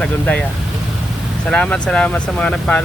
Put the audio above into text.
Lagunday ah. Salamat, salamat sa mga nag-follow.